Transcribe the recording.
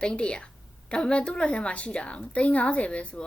သိန်း100ဒါပေမဲ့သူ့လက်ထဲမှာရှိတာသိန်း50ပဲဆိုတော့။